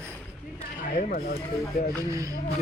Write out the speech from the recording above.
आहे मला वाटतं इथे अजून.